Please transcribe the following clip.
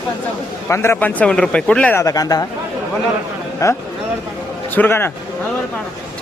1555 रुपये. कुठला आहे दादा कांदा हा? सुरगाणा.